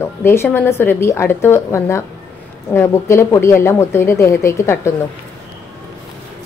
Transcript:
ദേഷ്യം വന്ന സുരഭി അടുത്ത് വന്ന ബുക്കിലെ പൊടിയെല്ലാം മുത്തുവിന്റെ ദേഹത്തേക്ക് തട്ടുന്നു.